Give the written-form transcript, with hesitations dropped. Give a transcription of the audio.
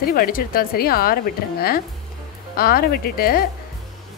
சரி, வடிச்சு எடுத்தாலும் சரி, ஆற விட்டுருங்க. ஆற விட்டுட்டு.